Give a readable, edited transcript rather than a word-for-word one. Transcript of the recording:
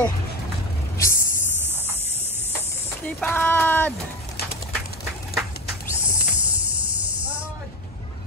Lipad!